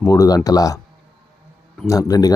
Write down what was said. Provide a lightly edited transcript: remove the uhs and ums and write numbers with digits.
3 గంటల 2.